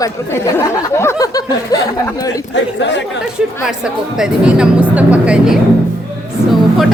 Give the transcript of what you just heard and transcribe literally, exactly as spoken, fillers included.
ನೋಡಿ, photo shoot ಮಾಡ್ಸಕ್ ಹೋಗ್ತಾ ಇದೀವಿ ನಮ್ಮ ಮುಸ್ತಫ ಕೈಲಿ. So photo.